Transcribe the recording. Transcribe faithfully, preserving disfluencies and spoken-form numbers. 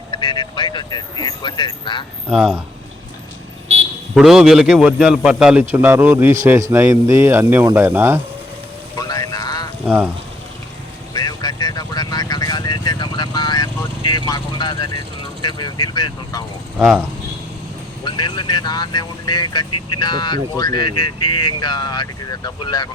నేను ఇటు బయట వచ్చేసి ఇటుకు వచ్చేసిన. ఆ. ఇప్పుడు వీళ్ళకి ఒరిజినల్ పట్టాలు ఇచ్చున్నారు, రిజిస్ట్రేషన్ అయింది, అన్నీ ఉన్నాయనా? ఉన్నాయనా. ఆ. మేము కట్టేటప్పుడన్నా కడగాలు వేసేటప్పుడన్నా ఎన్న వచ్చి మాకుండాది అనేసి ఉంటే మేము నిలిపేసి ఉంటాము. ఆ. రెండు నెలలు నేను ఆడనే ఉండి కట్టించిన మోల్డ్ వేసేసి ఇంకా ఆడికి డబ్బులు లేకుండా.